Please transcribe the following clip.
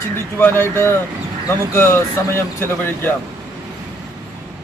ചിന്തിക്കുവാനായിട്ട് നമുക്ക് സമയം ചെലവഴിക്കാം.